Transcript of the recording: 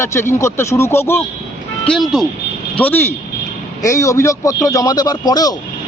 Checking করতে শুরু করুক। কিন্তু যদি এই অভিযোগপত্র জমা দেওয়ার পরেও